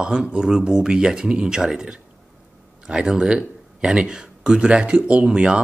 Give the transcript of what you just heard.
Rübubiyyətini inkar edir. Aydındır? Yəni, qüdrəti olmayan.